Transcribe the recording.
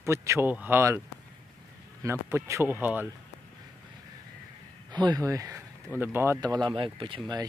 پچھو حال، نہ پچھو حال۔ ہوئے ہوئے، تے اوندے بعد تاں ولا میں پچھ، میں